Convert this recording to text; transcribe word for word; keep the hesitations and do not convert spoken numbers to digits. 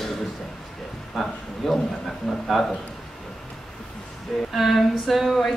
ろじゅっさいにして、まあ、そのヨンが亡くなった後なんですけど。 Um, so I.